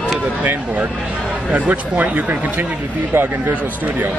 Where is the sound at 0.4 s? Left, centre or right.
Right.